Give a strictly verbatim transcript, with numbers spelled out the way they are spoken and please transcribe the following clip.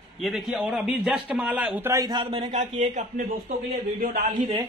ये देखिए, और अभी जस्ट माल उतरा ही था तो मैंने कहा कि एक अपने दोस्तों के लिए वीडियो डाल ही दे।